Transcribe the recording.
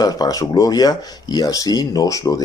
Para su gloria, y así nos lo